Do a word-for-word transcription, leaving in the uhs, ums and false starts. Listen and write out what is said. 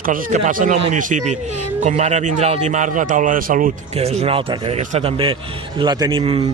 Coses que passen al municipi, com ara vindrà el dimarts la taula de salut, que és una altra, que aquesta també la tenim.